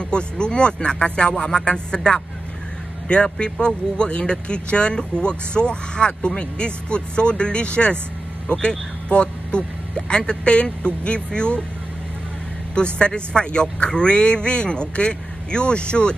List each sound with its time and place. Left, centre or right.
0.0 s speech: left
12.7 s speech: left